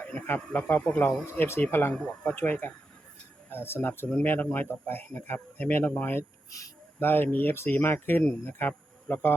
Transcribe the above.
นะครับ แล้วก็พวกเรา FC พลังบวกก็ช่วยกัน สนับสนุนแม่นกน้อยต่อไปนะครับ ให้แม่นกน้อย ได้มี FC มากขึ้นนะครับ แล้วก็